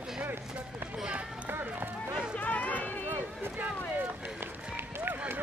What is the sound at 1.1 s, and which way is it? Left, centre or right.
Speech, right.